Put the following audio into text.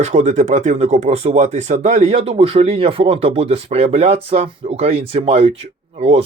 Шкодити противнику просуватися далі. Я думаю, що лінія фронту буде спрямлятися. Українці мають розум.